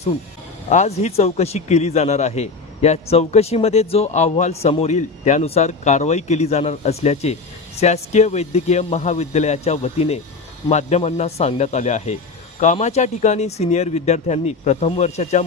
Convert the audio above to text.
असून आज ही चौकशी केली जाणार आहे. या चौकशीमध्ये जो अहवाल समोर येईल त्यानुसार कारवाई केली जाणार असल्याचे शासकीय वैद्यकीय महाविद्यालयाच्या वतीने माध्यमांना सांगण्यात आले आहे. कामाच्या ठिकाणी सिनियर विद्यार्थ्यांनी प्रथम वर्षाच्या.